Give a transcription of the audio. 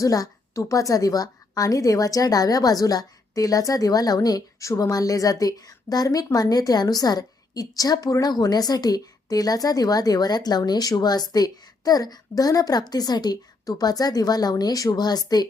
बाजूला तुपाचा दिवा आणि देवाच्या डाव्या बाजूला तेलाचा दिवा लावणे शुभ मानले जाते. धार्मिक मान्यतेनुसार इच्छा पूर्ण होण्यासाठी तेलाचा दिवा देवाऱ्यात लावणे शुभ असते, तर धनप्राप्तीसाठी तुपाचा दिवा लावणे शुभ असते.